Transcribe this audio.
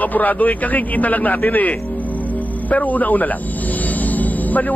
Apurado eh, kakikita lang natin eh. Pero una-una lang.